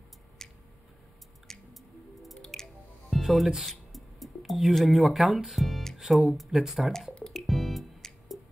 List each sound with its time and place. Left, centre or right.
0.4 s a sound: centre
1.5 s squish: centre
2.4 s drip: centre
3.2 s music: centre
5.9 s speech: centre
7.3 s music: centre